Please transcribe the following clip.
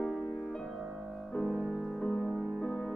(no speech)